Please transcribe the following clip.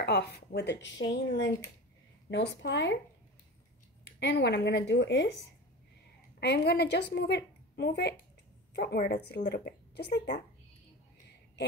Off with a chain link nose plier, and what I'm gonna do is I am gonna just move it frontward a little bit, just like that.